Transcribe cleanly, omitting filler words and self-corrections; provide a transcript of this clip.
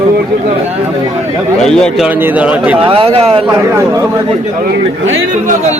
വയ്യ കച്ചവടം ചെയ്തോളാം.